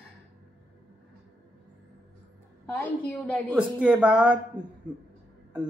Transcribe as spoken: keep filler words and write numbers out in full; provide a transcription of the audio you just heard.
Thank you daddy. उसके बाद।